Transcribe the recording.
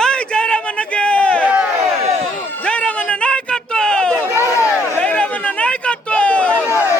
జయరామన్నకి, జయరామన్న నాయకత్వం, జయరామన్న నాయకత్వం.